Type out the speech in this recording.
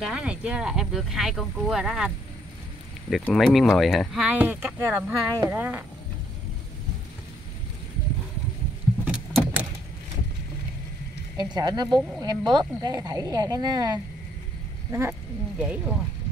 Cá này chứ là em được hai con cua rồi đó anh. Được mấy miếng mồi hả? Hai, cắt ra làm hai rồi đó. Em sợ nó bún, em bóp cái thảy ra cái nó hết dãy luôn rồi.